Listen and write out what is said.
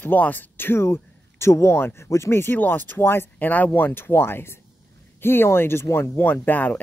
Lost 2-1, which means he lost twice and I won twice. He only just won one battle.